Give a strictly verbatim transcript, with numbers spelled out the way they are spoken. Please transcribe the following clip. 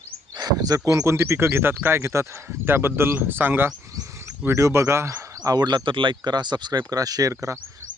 जर कोणकोणती पिकं घेतात, काय घेतात त्याबद्दल सांगा. व्हिडिओ बघा, आवडला तर लाईक करा, सबस्क्राईब करा, शेअर करा.